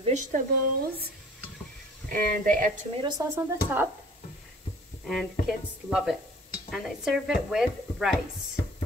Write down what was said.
Vegetables, and I add tomato sauce on the top, and kids love it. And I serve it with rice.